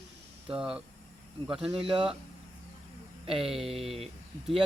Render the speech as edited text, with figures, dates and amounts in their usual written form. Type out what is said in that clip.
তো গঠন হইল এই।